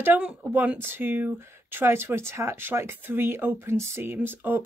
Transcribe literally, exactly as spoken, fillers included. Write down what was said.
I don't want to try to attach like three open seams up.